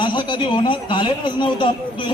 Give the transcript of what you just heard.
असं कधी होणार झालेलंच नव्हतं.